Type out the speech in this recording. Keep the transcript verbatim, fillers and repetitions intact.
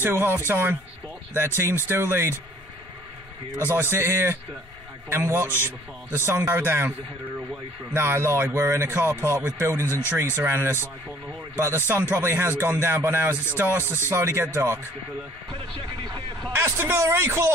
Two half time, their team still lead. As I sit here and watch the sun go down. No, I lie, we're in a car park with buildings and trees surrounding us. But the sun probably has gone down by now as it starts to slowly get dark. Aston Villa equal.